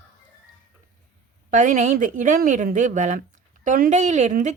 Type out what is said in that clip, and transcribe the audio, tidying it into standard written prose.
15. இடமிருந்து வலம். தொண்டையிலிருந்து.